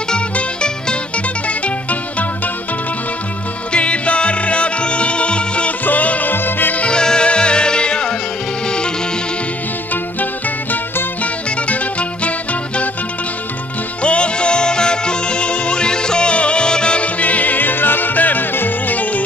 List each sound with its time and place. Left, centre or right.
0.4 s music: left
3.7 s music: left
5.9 s music: left
6.3 s music: left
6.9 s music: left
11.6 s music: left
14.0 s music: left
17.2 s music: left